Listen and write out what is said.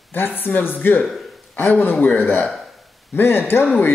That smells good. I want to wear that. Man, tell me where.